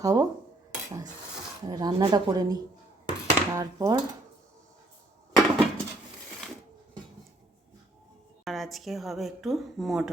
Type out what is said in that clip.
খাবো। রান্নাটা করে নিই, তারপর। আর আজকে হবে একটু মটন।